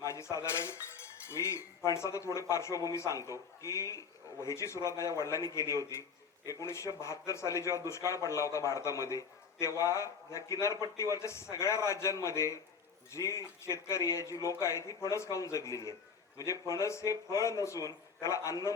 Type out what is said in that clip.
माझी साधारण मी फणसाचं थोडं पार्श्वभूमी सांगतो की ह्याची सुरुवात माझ्या वडिलांनी केली होती. 1972 साली जेव्हा दुष्काळ पडला होता भारतामध्ये, तेव्हा ह्या किनारपट्टीवरच्या सगळ्या राज्यांमध्ये जी शेतकरी आहे, जी लोक आहेत, ही फणस खाऊन जगलेली आहेत. म्हणजे फणस हे फळ नसून त्याला अन्न.